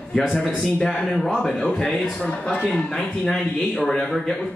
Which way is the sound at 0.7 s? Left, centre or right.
Centre.